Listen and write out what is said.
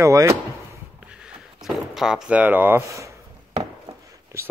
Light. So pop that off. Just